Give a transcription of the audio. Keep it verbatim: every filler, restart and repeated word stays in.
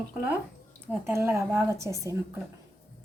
ముక్కలు తెల్లగా బాగా వచ్చేస్తాయి ముక్కలు.